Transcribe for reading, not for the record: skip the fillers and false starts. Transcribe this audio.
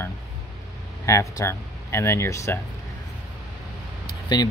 Half a turn, and then you're set. If anybody